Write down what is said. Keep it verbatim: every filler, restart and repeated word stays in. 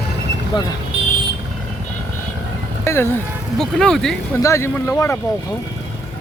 बघा काय झालं, भूक नव्हती पण दाजी म्हणलं वडापाव खाऊ.